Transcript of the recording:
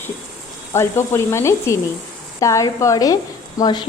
অল্প পরিমাণে চিনি। তারপরে মশলা।